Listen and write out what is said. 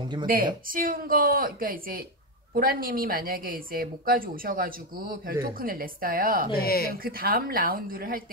넘기면 돼요? 쉬운 거, 그러니까 이제 보라님이 만약에 이제 못 가져오셔가지고 별 토큰을 냈어요. 네. 그럼 그 다음 라운드를 할 때.